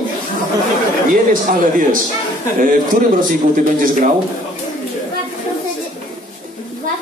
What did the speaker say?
Nie wiesz, ale wiesz. W którym roczniku ty będziesz grał?